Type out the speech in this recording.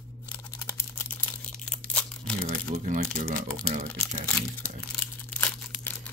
You're like looking like you're gonna open it like a Japanese pack.